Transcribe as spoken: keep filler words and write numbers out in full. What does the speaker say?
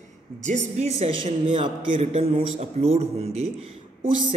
जिस भी सेशन में आपके written notes upload होंगे उस।